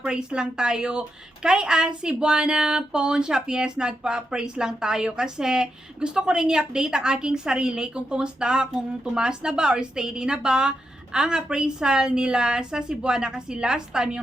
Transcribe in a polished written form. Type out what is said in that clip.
Praise lang tayo kay Cebuana Pawnshop. Yes, nagpa-praise lang tayo kasi gusto ko ring i-update ang aking sarili kung kumusta, kung tumaas na ba or steady na ba ang appraisal nila sa Cebuana kasi last time yung